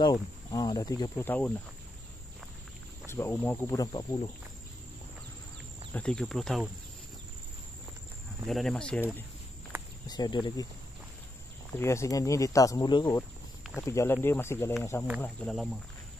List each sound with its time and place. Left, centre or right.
0.0 s speech: centre
3.1 s speech: centre
5.9 s speech: centre
8.5 s speech: centre
10.0 s speech: centre
11.8 s speech: centre